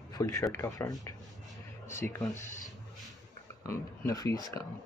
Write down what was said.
Full shirt का front, sequence काम, नफीस काम।